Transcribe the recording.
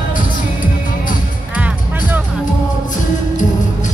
啊，观众。